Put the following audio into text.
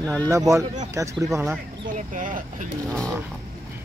நல்ல பால், கேட்ச் பிடிப்பாங்களா? ஆஹா.